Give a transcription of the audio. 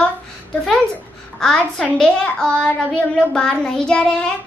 तो फ्रेंड्स, आज संडे है और अभी हम लोग बाहर नहीं जा रहे हैं।